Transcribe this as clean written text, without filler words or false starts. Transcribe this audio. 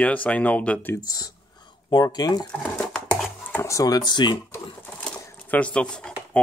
Yes, I know that it's working. So let's see. First of